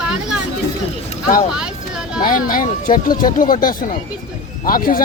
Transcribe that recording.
బాధగా అనిపిస్తుంది. ఆ వాయిస్. మైన్ చెట్లు కొట్టేస్తున్నారు. ఆక్సిజన్.